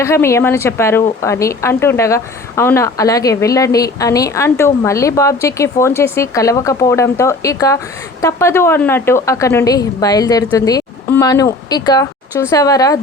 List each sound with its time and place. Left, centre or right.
0.0 s a woman's voice: centre